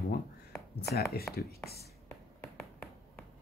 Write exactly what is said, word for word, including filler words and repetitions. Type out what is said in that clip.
Moins نتاع f de x.